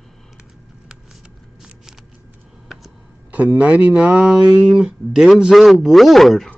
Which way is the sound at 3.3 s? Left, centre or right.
Right.